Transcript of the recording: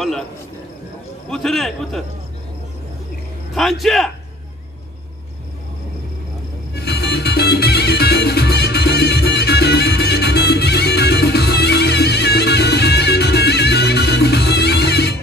O'tiring, o'tir. Qancha?